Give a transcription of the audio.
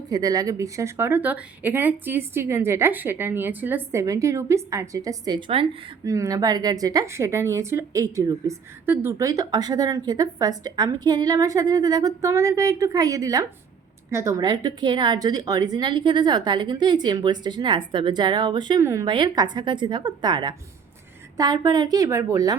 খেতে লাগে, বিশ্বাস করো তো। এখানে চিজ চিকেন যেটা, সেটা নিয়েছিল 70 রুপিস, আর যেটা সেচওয়ান বার্গার যেটা, সেটা নিয়েছিল 80 রুপিস। তো দুটোই তো অসাধারণ খেতে। ফার্স্ট আমি খেয়ে নিলাম, আর সাথে সাথে দেখো তোমাদেরকেও একটু খাইয়ে দিলাম। না, তোমরা একটু খেয়ে নাও। আর যদি অরিজিনালি খেতে চাও তাহলে কিন্তু এই চেম্বুর স্টেশনে আসতে হবে, যারা অবশ্যই মুম্বাইয়ের কাছাকাছি থাকো তারা। তারপর আর কি এবার বললাম।